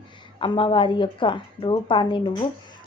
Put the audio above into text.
అమ్మవారి యొక్క రూపాన్ని నువ్వు.